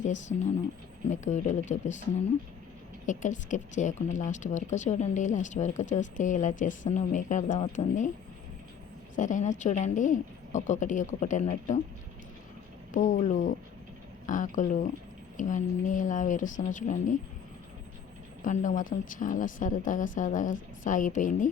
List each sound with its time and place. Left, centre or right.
0.0 s a woman's voice: left
9.1 s a woman's voice: left
12.9 s a woman's voice: left
18.4 s a woman's voice: left